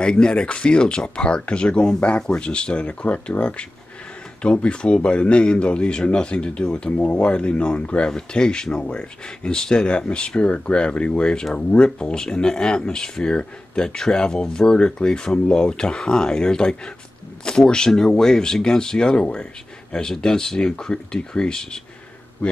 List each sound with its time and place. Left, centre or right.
0.0 s speech: centre